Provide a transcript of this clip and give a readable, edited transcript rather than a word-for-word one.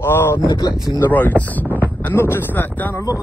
Are neglecting the roads. And not just that, down a lot of